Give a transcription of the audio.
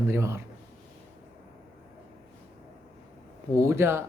തന്ത്രിമാർ പൂജ.